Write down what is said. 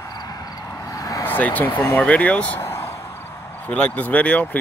Stay tuned for more videos. If you like this video, please.